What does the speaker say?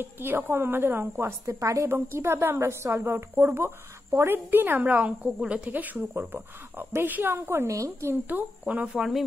কীরকম আমাদের অঙ্ক আসতে পারে এবং কিভাবে আমরা সলভ আউট করব। পরের দিন আমরা অঙ্কগুলো থেকে শুরু করব। বেশি অঙ্ক নেই, কিন্তু কোনো ফর্মে।